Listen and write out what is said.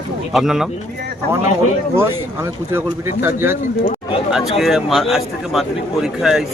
আপনার নাম? আমার নাম অরূপ ঘোষ, আমি কুচিয়া কোলপিঠের চার্জে আছি। আজ থেকে মাধ্যমিক পরীক্ষায়।